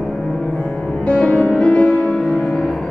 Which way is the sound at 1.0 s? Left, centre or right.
Left.